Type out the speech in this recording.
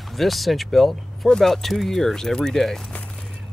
This cinch belt for about 2 years every day.